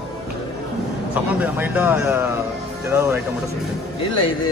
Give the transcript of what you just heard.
செம்ம மைல்டாக ஏதாவது ஒரு ஐட்டம் மட்டும் சொல்லுங்க. இல்லை, இது.